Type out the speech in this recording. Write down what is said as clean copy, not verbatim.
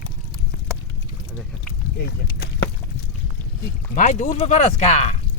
দেখেন এই যে ভাই দূর ব্যাপার আজকা।